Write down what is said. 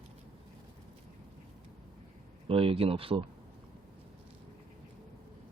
왜 여긴 없어?